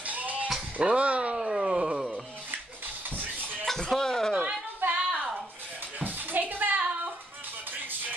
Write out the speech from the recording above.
Whoa! Whoa! Final bow. Take a bow.